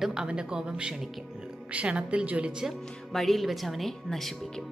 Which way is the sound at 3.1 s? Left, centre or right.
Centre.